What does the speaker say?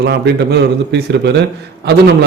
அப்படின்ற மாதிரி அவர் வந்து பேசியிருப்பாரு. அது நம்மள.